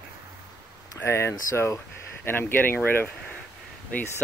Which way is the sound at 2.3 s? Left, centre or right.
Left.